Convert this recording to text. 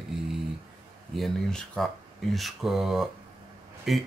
Y en.